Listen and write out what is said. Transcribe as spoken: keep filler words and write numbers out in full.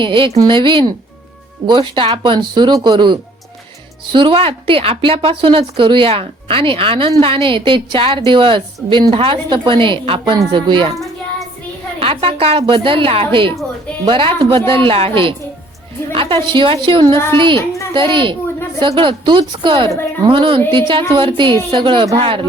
एक नवीन गोष्ट आपण सुरू करू. सुरुवात ती आपल्यापासूनच करूया आणि आनंदाने ते चार दिवस बिनधास्तपणे आपण जगूया. आता काळ बदलला आहे, बराच बदलला आहे. आता शिवाशिव नसली तरी सगळं तूच कर म्हणून तिच्याच वरती सगळं भार.